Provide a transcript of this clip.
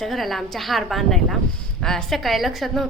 घराला आमच्या हार बांधायला. सकाळी लक्षात नव्हतं.